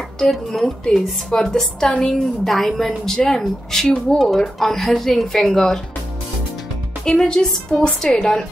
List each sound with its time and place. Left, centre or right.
0.2 s speech: centre
7.1 s speech: centre